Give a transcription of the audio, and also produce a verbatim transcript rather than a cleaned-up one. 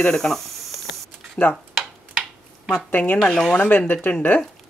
ചെയ്തെടുക്കണം. ഇതാ മത്തങ്ങ നല്ലോണം വെന്തിട്ടുണ്ട്.